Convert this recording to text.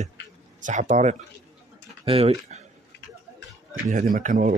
صاحب طريق. Eh oui، هذه ما كان والو.